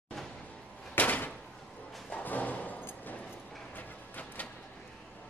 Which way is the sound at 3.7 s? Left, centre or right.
Left.